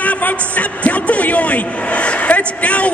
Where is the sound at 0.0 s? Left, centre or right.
Left.